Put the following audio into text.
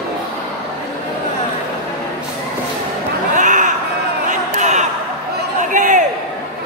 Mantap. Lagi.